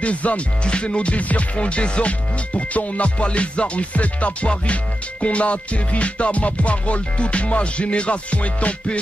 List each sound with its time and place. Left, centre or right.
0.0 s music: left